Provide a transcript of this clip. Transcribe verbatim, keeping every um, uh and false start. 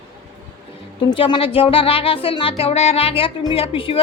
तुमच्या मनात जेवढा राग असेल ना, तेवढा राग या तुम्ही या पिशवीवर.